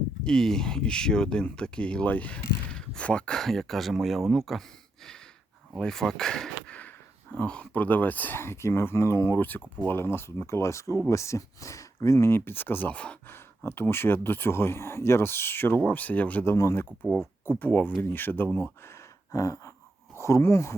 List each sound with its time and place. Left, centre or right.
0.3 s speech: centre
5.7 s a sound: centre
7.7 s speech: left
9.4 s speech: left
12.9 s speech: centre
13.7 s speech: left
16.5 s speech: left
17.6 s speech: left
19.3 s a sound: left
20.1 s speech: left